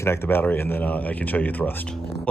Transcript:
Connect the battery, and then I can show you thrust.